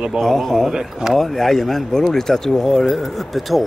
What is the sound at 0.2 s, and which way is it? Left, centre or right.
Speech, centre.